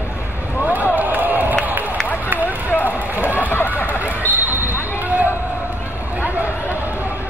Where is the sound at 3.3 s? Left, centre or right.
Left.